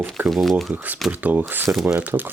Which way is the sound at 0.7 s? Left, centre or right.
Right.